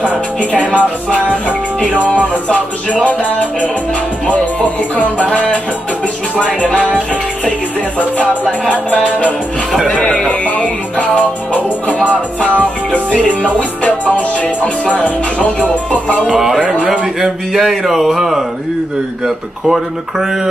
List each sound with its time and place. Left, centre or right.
0.4 s music: left
3.1 s music: left
6.3 s music: left
8.5 s music: left
12.9 s music: left
17.2 s speech: centre